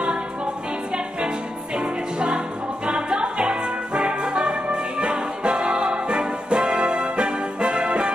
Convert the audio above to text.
Thieves get rich and saints get shot. Oh God, don't answer prayer.